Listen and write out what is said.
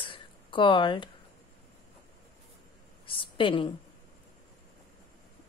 Called spinning.